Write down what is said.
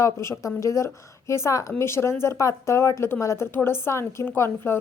वापरू शकता. म्हणजे जर हे मिश्रण जर पातळ वाटलं तुम्हाला तर थोडंसं आणखीन कॉर्नफ्लॉवर.